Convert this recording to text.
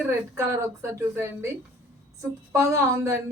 Red colour ఒకసారి చూసేయండి, సూపర్గా ఉందండి.